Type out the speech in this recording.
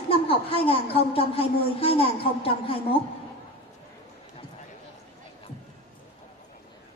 Năm học 2020-2021.